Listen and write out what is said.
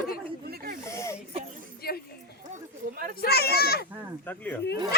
टाकली का?